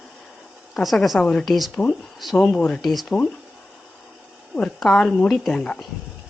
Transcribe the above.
கசகசா ஒரு டீஸ்பூன், சோம்பு ஒரு டீஸ்பூன், ஒரு கால் மூடி தேங்காய்.